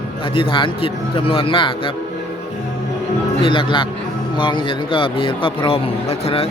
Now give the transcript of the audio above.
อธิษฐานจิตจำนวนมากครับ ที่หลักๆมองเห็นก็มีพระพรหมวัชร